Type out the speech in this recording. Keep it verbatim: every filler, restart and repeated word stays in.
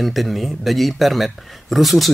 Ni dañuy permettre ressources.